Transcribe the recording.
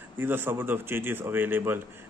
These are some of the changes available.